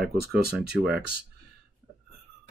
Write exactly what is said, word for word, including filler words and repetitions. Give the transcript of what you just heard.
Equals cosine two x.